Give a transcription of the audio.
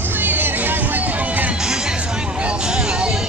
Yeah, the guy went to go get them printed somewhere else.